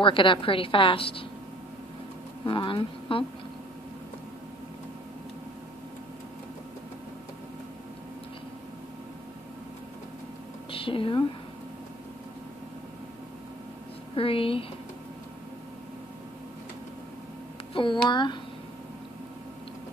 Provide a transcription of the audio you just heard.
Work it up pretty fast. 1, 2, 3, 4.